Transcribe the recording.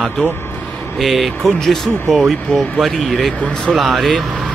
E con Gesù poi può guarire, consolare.